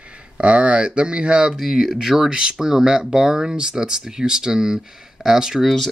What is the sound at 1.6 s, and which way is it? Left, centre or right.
Speech, centre.